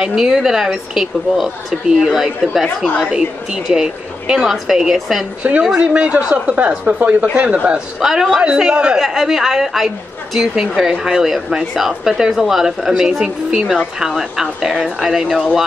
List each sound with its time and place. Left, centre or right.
0.0 s a woman's voice: centre
5.4 s speech: right
8.0 s a woman's voice: centre
8.4 s speech: centre
9.0 s a woman's voice: centre